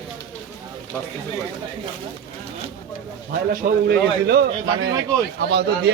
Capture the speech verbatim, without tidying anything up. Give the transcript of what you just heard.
ভাইলা সব উড়ে গেছিল, মানে আপাতত দিয়ে।